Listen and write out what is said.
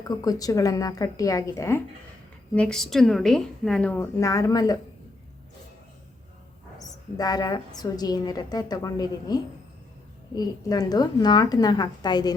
ಕುಚ್ಚುಗಳನ್ನು ಕಟ್ಟಿಯಾಗಿದೆ. Next ನೋಡಿ, ನಾನು normal ದಾರ ಸೂಜಿ ಏನಿರುತ್ತೆ ತಗೊಂಡಿದ್ದೀನಿ. ಇಲ್ಲೊಂದು ನಾಟನ್ನ ಹಾಕ್ತಾ ಇದ್ದೀನಿ.